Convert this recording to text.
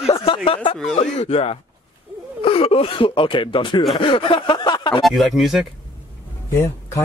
Yes, really? Yeah. Okay, don't do that. You like music? Yeah.